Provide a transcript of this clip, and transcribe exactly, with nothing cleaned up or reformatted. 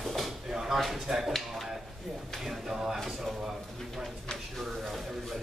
you know, an architect and all that, Yeah. and all that. So uh, we wanted to make sure uh, everybody.